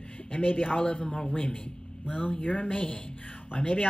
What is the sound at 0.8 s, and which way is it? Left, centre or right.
Speech, left.